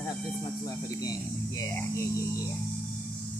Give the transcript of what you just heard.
I have this much left of the game. Yeah.